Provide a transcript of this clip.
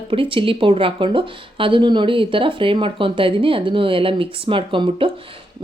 ಪುಡಿ, chilli powder ಹಾಕ್ಕೊಂಡು ಅದನ್ನು ನೋಡಿ ಈ ಥರ ಫ್ರೈ ಮಾಡ್ಕೊತಾ ಇದ್ದೀನಿ. ಅದನ್ನು ಎಲ್ಲ ಮಿಕ್ಸ್ ಮಾಡ್ಕೊಂಬಿಟ್ಟು.